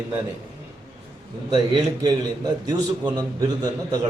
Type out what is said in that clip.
ಇಂದಾನೆ ಇಂಥ ಹೇಳಿಕೆಗಳಿಂದ ದಿವಸಕ್ಕೊಂದೊಂದು ಬಿರುದನ್ನು ತಗೊಳ್ಳಿ.